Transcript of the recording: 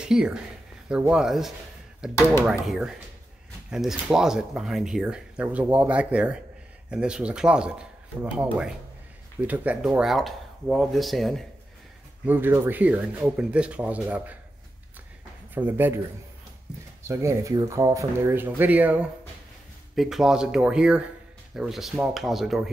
Here, there was a door right here, and this closet behind here. There was a wall back there, and this was a closet from the hallway. We took that door out, walled this in, moved it over here, and opened this closet up from the bedroom. So again, if you recall from the original video, big closet door here. There was a small closet door here.